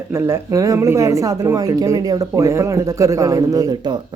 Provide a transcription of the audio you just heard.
നല്ല അങ്ങനെ നമ്മൾ വേറെ സാധനം വാങ്ങിക്കാൻ വേണ്ടി അവിടെ പോയപ്പോഴാണ് ഇതൊക്കെ കാണുന്നത് കേട്ടോ.